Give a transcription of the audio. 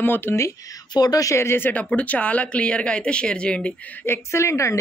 అర్థమవుతుంది. Photo share చేసేటప్పుడు చాలా క్లియర్గా అయితే షేర్ చేయండి. ఎక్సలెంట్ అండి.